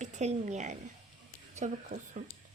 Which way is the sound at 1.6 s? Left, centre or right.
Right.